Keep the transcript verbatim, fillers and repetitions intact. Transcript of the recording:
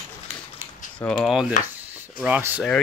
So all this Ross area.